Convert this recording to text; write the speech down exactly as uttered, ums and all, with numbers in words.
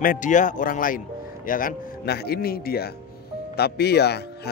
Media orang lain, ya kan? Nah, ini dia. Tapi ya.